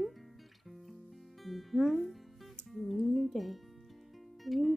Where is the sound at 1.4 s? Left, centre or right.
Centre.